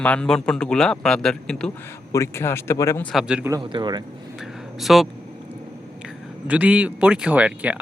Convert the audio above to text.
মানবন্টনগুলো আপনাদের কিন্তু পরীক্ষা আসতে পারে এবং সাবজেক্টগুলো হতে পারে। সো যদি পরীক্ষা হয় আর কি।